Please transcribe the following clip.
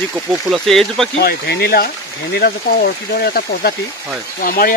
কপৌ ফুল আছে, এইজোপা কি? হয়, ভেনিলাজোপা অৰ্কিডৰ এটা প্ৰজাতি। আমাৰ।